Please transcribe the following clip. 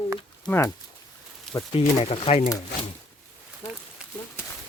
นั่น บัดตีไหนก็ไข่แน่บัดนี้ เบิ่ง เบิ่ง